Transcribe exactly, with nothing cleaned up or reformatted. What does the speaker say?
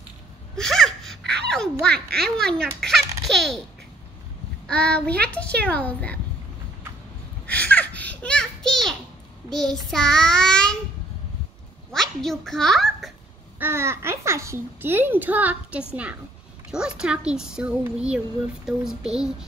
Huh, I don't want. I want your cupcake. Uh, we had to share all of them. Ha, not fair. This one. What, you cock? Uh, I thought she didn't talk just now. She was talking so weird with those ba-